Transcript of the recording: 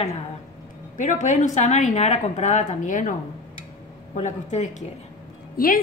Nada. Pero pueden usar marinara comprada también o la que ustedes quieran. Y